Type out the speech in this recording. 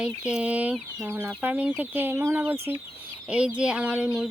সবাইকে মোহনা ফার্মিং থেকে মোহনা বলছি। এই যে আমার ওই মুরগি।